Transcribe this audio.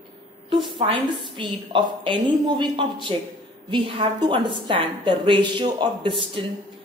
To find the speed of any moving object, we have to understand the ratio of distance